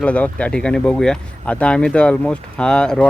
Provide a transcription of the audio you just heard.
जाऊ, त्या ठिकाणी बघूया. आता आम्ही तर ऑलमोस्ट हा रॉड.